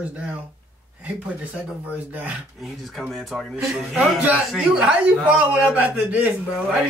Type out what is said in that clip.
Down. He put the second verse down. And he just come in talking this shit. I'm trying, how you following up after this, bro?